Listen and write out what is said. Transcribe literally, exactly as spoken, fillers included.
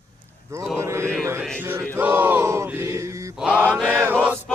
Добрий вечір тобі, пане.